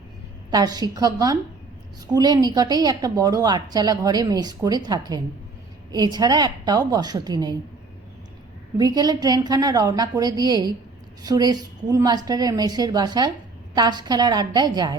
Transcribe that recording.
তার শিক্ষকগণ স্কুলের নিকটেই একটা বড় আটচালা ঘরে মেস করে থাকেন। এছাড়া একটাও বসতি নেই। বিকেলে ট্রেনখানা রওনা করে দিয়েই সুরেশ স্কুল মাস্টারের মেসের বাসায় তাস খেলার আড্ডায় যায়।